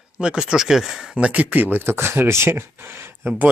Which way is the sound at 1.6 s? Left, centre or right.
Right.